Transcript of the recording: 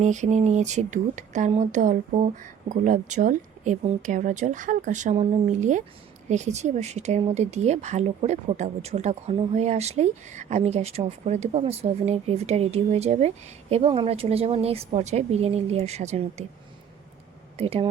আমি এখানে নিয়েছি দুধ, তার মধ্যে অল্প গোলাপ জল এবং কেওড়া জল হালকা সামান্য মিলিয়ে রেখেছি। এবার সেটার মধ্যে দিয়ে ভালো করে ফোটাবো। ঝোলটা ঘন হয়ে আসলেই আমি গ্যাসটা অফ করে দেবো। আমার সয়াবিনের গ্রেভিটা রেডি হয়ে যাবে এবং আমরা চলে যাব নেক্সট পর্যায়ে বিরিয়ানির লেয়ার সাজানোতে। তো এটা আমার।